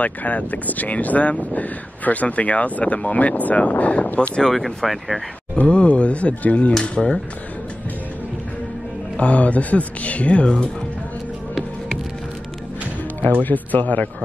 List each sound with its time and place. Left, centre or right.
0.0 s speech: left
4.4 s speech: centre
5.7 s speech: left
9.1 s speech: left
13.4 s speech: left